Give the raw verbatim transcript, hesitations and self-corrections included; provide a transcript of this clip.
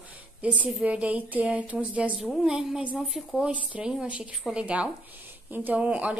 Desse verde aí ter tons de azul, né? Mas não ficou estranho, eu achei que ficou legal. Então, olha.